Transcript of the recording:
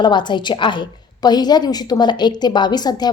वाचायचे आहे. पहिल्या दिवशी तुम्हाला 1 ते 22 अध्याय.